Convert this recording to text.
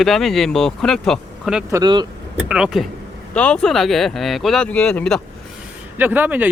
그 다음에 이제 뭐 커넥터를 이렇게 떡선하게 꽂아주게 됩니다. 이제 그 다음에 이제.